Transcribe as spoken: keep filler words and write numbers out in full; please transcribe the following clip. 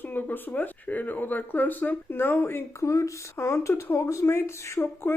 Logosu var. Şöyle odaklarsam. Now includes Haunted Hogsmeade Shop.